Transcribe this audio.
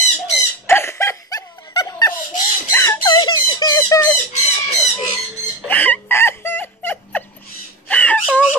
Oh.